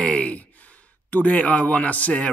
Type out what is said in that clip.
Today I wanna say.